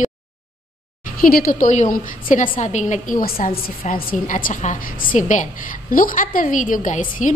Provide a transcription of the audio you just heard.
Hindi totoo yung sinasabing nag-iwasan si Francine at saka si Belle. Look at the video, guys. You